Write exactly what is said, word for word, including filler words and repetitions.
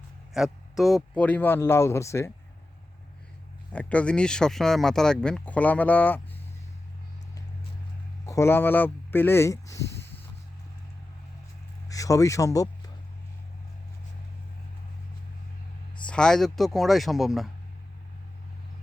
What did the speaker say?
এত পরিমাণ লাউ ধরছে। একটা জিনিস সবসময় মাথা রাখবেন, খোলামেলা খোলামেলা পেলেই সবই সম্ভব, ছায়াযুক্ত কোনোটাই সম্ভব না।